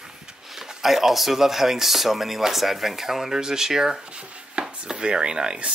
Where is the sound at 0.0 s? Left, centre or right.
Centre.